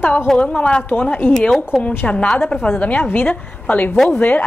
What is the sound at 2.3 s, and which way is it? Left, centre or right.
A woman's voice, left.